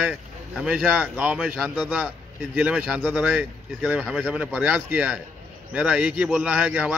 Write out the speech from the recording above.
हमेशा गांव में शांतता, इस जिले में शांतता रहे, इसके लिए हमेशा मैंने प्रयास किया है। मेरा एक ही बोलना है कि हमारा।